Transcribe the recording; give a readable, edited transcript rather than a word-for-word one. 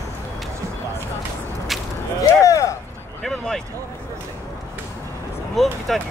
Yeah! Cameron White. From Louisville, Kentucky.